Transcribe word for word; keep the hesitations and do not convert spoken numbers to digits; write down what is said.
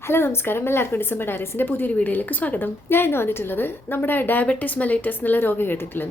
Hello നമസ്കാരം, എല്ലാവർക്കും December ഡയറീസിന്റെ പുതിയൊരു വീഡിയോയിലേക്ക് സ്വാഗതം. ഞാൻ ഇന്ന് വന്നിട്ടുള്ളത് നമ്മുടെ ഡയബറ്റീസ് മെലൈറ്റസ് എന്നുള്ള രോഗം കേട്ടിട്ടില്ലേ?